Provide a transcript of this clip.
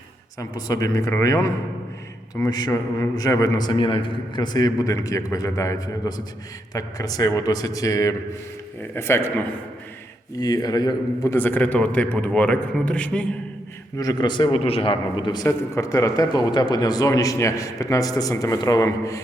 Сам по собі мікрорайон, тому що вже видно самі навіть красиві будинки, як виглядають. Досить так красиво, досить ефектно. І район буде закритого типу дворик внутрішній. Дуже красиво, дуже гарно буде все. Квартира тепла, утеплення зовнішнє 15-сантиметровим.